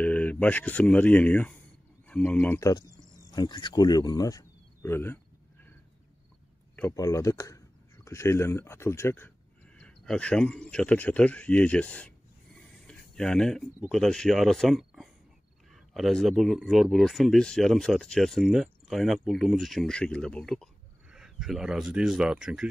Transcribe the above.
Baş kısımları yeniyor. Normal mantardan küçük oluyor bunlar. Böyle. Toparladık. Şu şeylerini atılacak. Akşam çatır çatır yiyeceğiz. Yani bu kadar şeyi arasan arazide zor bulursun. Biz yarım saat içerisinde kaynak bulduğumuz için bu şekilde bulduk. Şöyle arazideyiz daha çünkü.